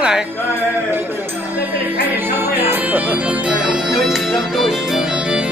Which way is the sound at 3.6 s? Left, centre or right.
Centre.